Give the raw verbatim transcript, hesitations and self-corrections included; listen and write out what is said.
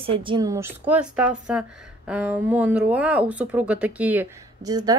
Один мужской остался, Монруа. У супруга такие дезодоранты.